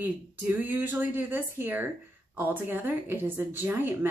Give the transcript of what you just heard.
We do usually do this here all together. It is a giant mess.